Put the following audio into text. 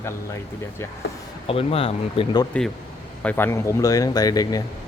กันเลยทีเดียวเชียวเอาเป็นว่ามันเป็นรถที่ใฝ่ฝันของผมเลยตั้งแต่เด็กเนี่ย